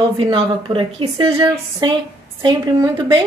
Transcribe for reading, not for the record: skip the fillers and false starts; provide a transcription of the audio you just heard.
Novo e nova por aqui, seja sempre muito bem.